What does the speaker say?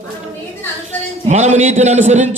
మనము నీతిని అనుసరించి. మనము నీతిని అనుసరించి.